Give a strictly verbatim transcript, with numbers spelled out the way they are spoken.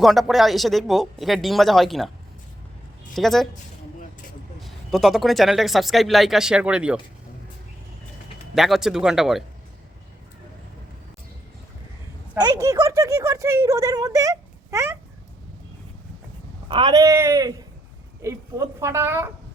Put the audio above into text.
ঘন্টা পরে এসে দেখবো এখানে ডিম ভাজা হয় কিনা, ঠিক আছে? তো ততক্ষণে চ্যানেলটাকে সাবস্ক্রাইব, লাইক আর শেয়ার করে দিও। দেখা হচ্ছে দু ঘন্টা পরে। এই কি করছো, কি করছো এই রোদের মধ্যে? হ্যাঁ, আরে এই পোত ফাটা।